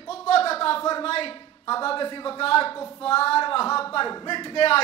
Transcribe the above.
कुव्वत अता फरमाई। अब वकार कुफ्फार वहां पर मिट गया।